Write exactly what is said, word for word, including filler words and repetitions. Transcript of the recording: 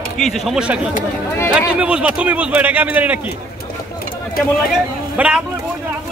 কি হইছে, সমস্যা কি? তুমি বুঝবা, তুমি বুঝবা, এটাকে আমি জানি না কি কেমন লাগে। বাট আপনি।